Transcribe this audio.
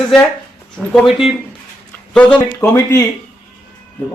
যে কমিটি, তদন্ত কমিটি।